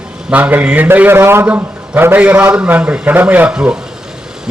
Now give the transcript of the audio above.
நாங்கள் இடையறாதும் தடையறாதும் நாங்கள் கடமையாற்றுவோம்.